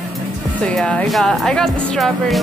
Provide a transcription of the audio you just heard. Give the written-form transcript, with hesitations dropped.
So yeah, I got the strawberry.